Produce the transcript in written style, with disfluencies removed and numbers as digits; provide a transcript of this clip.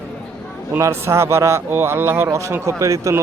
ওনার সাহাবারা ও আল্লাহর অসংখ্য প্রেরিত।